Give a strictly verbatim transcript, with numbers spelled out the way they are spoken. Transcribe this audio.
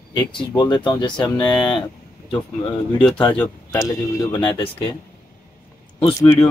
एक चीज़ बोल देता हूँ, जैसे हमने जो वीडियो था, जो पहले जो वीडियो बनाया था इसके, उस वीडियो।